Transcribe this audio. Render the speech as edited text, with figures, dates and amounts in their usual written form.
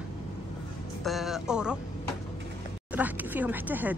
باورو. راه فيهم حتى هاد.